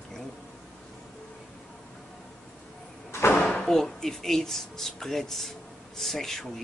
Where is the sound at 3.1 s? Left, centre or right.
Left.